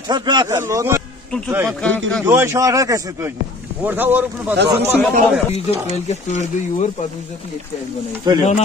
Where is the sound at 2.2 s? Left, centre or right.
Centre.